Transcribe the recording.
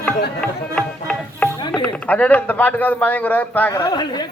அடடே, இந்த பாட்டுக்காவது மயங்குறாரு பாக்குறேன்.